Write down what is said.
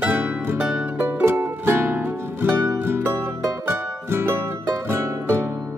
(no speech)